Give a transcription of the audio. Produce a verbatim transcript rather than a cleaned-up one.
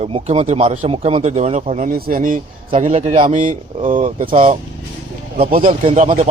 मुख्यमंत्री, महाराष्ट्र मुख्यमंत्री देवेंद्र फडणवीस यांनी सांगितलं की आम्ही अ, त्याचा प्रपोजल केंद्रामध्ये.